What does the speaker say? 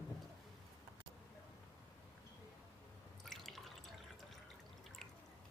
(no speech)